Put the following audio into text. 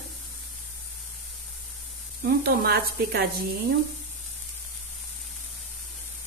Um tomate picadinho.